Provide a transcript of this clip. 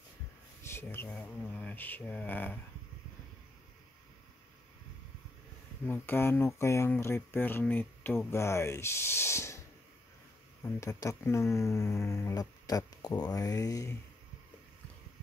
Sira nga siya. Magkano kayang repair nito, guys? Ang tatak ng laptop ko ay